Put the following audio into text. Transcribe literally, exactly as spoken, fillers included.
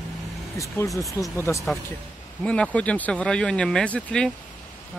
Используют службу доставки. Мы находимся в районе Мезитли.